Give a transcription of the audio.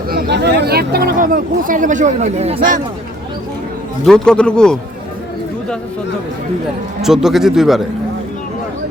দুধ কতটুকু? দুধ আছে 14 কেজি দুইবারে। 14 কেজি দুইবারে।